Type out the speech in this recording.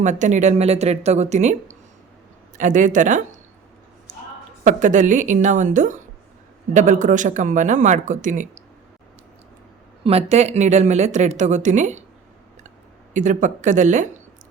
ಮತ್ತೆ ನೀಡಲ್ ಮೇಲೆ ಥ್ರೆಡ್ ತಗೋತೀನಿ. ಅದೇ ಥರ ಪಕ್ಕದಲ್ಲಿ ಇನ್ನೂ ಒಂದು ಡಬಲ್ ಕ್ರೋಶ ಕಂಬನ ಮಾಡ್ಕೋತೀನಿ. ಮತ್ತು ನೀಡಲ್ ಮೇಲೆ ಥ್ರೆಡ್ ತಗೋತೀನಿ. ಇದ್ರ ಪಕ್ಕದಲ್ಲೇ.